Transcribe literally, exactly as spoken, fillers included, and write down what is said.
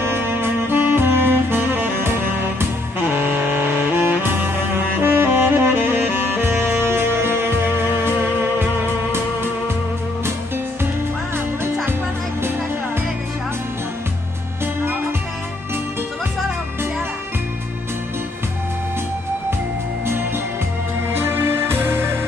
哇，我们长官爱听那个爱的小雨哦。好，OK，什么时候来我们家啦？